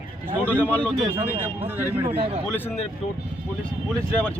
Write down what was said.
টোটোতে মারলো, দিয়ে police driver.